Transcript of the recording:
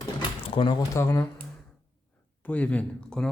Qonaq otağına. Bu evin qonaq